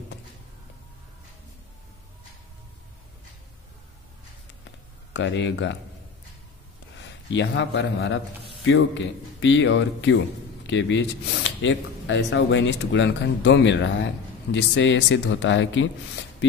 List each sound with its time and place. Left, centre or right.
5.1 s speech: left
7.0 s a man's voice: left